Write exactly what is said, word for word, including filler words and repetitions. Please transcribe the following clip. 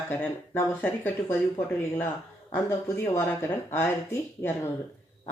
கடன் நம்ம சரிக்கட்டு பதிவு போட்டோம் இல்லைங்களா, அந்த புதிய வாராக்கடன் ஆயிரத்தி இரநூறு.